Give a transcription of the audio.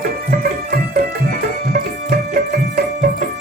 (no speech)